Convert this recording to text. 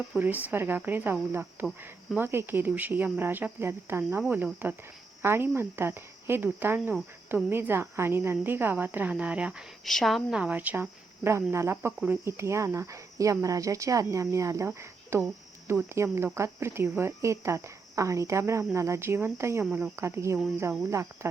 पुरुष स्वर्गाकडे जाऊ लागतो. मग एके दिवशी यमराज आपल्या दूतांना बोलवतात आणि म्हणतात, हे दूतांनो, तुम्ही जा आणि नंदी गावात राहणाऱ्या श्याम नावाच्या ब्राह्मणाला पकडून इथे आणा. यमराजाची आज्ञा मिळाल्यावर तो दूत यमलोकात पृथ्वीवर येतात आणि त्या ब्राह्मणाला जिवंत यमलोकात घेऊन जाऊ लागतात.